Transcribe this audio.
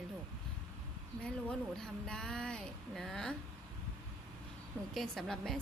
ลูก แม่รู้ว่าหนูทำได้นะ หนูเก่งสำหรับแม่